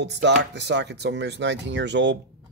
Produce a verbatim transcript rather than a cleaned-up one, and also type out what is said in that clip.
Old stock. The socket's almost nineteen years old.